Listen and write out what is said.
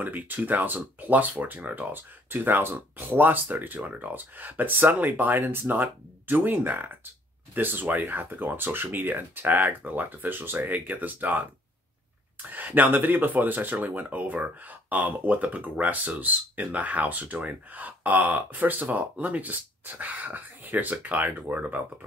To be $2,000 plus $1,400, $2,000 plus $3,200. But suddenly Biden's not doing that. This is why you have to go on social media and tag the elected officials, say, hey, get this done. Now, in the video before this, I certainly went over what the progressives in the House are doing. First of all, let me just, here's a kind word about the